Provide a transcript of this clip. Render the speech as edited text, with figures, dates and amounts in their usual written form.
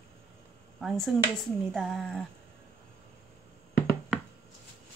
완성됐습니다.